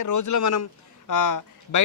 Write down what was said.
రోజులో మనం బయట.